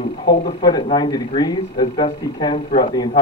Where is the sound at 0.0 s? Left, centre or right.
Left.